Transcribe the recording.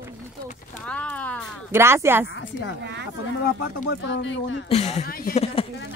Gracias. Gracias. A ponerme los zapatos voy, pero amigo bonito.